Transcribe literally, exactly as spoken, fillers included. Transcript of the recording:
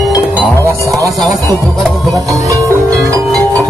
Awas, awas, awas, tubrukan, tubrukan.